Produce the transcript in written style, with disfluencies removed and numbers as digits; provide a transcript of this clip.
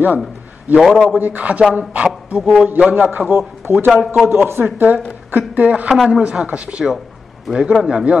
여러분이 가장 바쁘고 연약하고 보잘것없을 때 그때 하나님을 생각하십시오. 왜 그러냐면